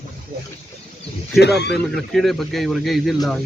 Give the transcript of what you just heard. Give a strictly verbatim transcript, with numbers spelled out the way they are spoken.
ಕ್ರೀಡಾ ಪ್ರೇಮಿಗಳ ಕ್ರೀಡೆ ಬಗ್ಗೆ ಇವರಿಗೆ ಇದಿಲ್ಲ.